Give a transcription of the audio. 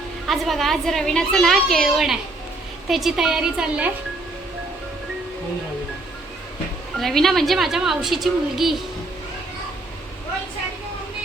आज बघा, आज रवीनाचं ना केळवण आहे, त्याची तयारी चालली आहे. रवीना म्हणजे माझ्या मावशीची मुलगी.